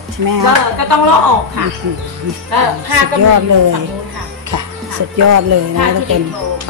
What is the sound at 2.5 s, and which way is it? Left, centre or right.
Speech, right.